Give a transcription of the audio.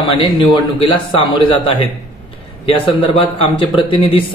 निवडणुकीला सामोरे जात आहेत. या संदर्भात आमचे प्रतिनिधी.